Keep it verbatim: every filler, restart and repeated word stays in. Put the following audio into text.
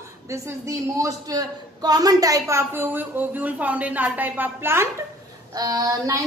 This is the most common type of ovule found in all type of plant. Uh, nine.